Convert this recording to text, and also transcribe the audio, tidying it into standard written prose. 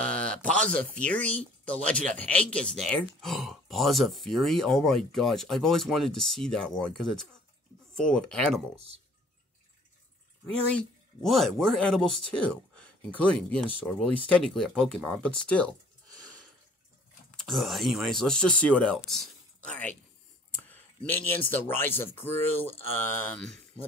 Paws of Fury? The Legend of Hank is there. Paws of Fury? Oh my gosh. I've always wanted to see that one because it's full of animals. Really? What? We're animals too. Including Venusaur. Well, he's technically a Pokemon, but still. Anyways, let's just see what else. Alright. Minions, The Rise of Gru. What